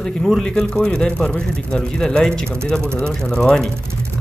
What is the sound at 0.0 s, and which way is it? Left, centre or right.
Speech, centre.